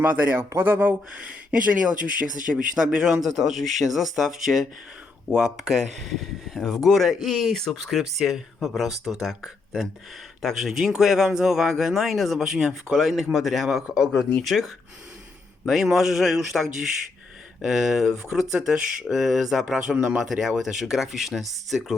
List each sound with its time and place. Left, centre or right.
0.0 s speech: right
2.7 s speech: centre